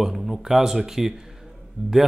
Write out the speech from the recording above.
No caso aqui